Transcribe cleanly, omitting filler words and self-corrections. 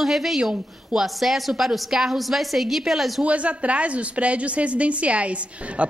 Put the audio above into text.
Réveillon. O acesso para os carros vai seguir pelas ruas atrás dos prédios residenciais. A